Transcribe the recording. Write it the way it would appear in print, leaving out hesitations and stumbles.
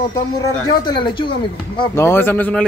Está muy raro. Llévate la lechuga, amigo. Va, no, esa no es una